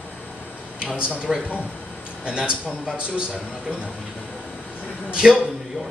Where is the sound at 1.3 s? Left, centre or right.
Centre.